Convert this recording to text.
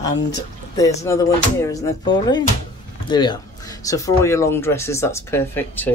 And there's another one here, isn't there, Pauline? There we are. So for all your long dresses, that's perfect too.